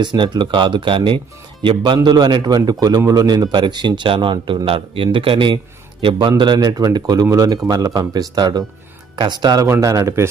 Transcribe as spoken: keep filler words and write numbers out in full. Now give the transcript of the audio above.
చేసినట్లు కాదు, కానీ ఇబ్బందులు అనేటువంటి కొలుములో నేను పరీక్షించాను అంటున్నాడు. ఎందుకని ఇబ్బందులు అనేటువంటి కొలుములోనికి మనల్ని పంపిస్తాడు, కష్టాల గుండా నడిపిస్తాడు?